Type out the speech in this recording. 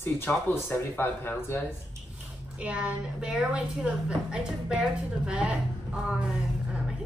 See, Chopo's 75 pounds, guys. And Bear went to the vet. I took Bear to the vet on, I think.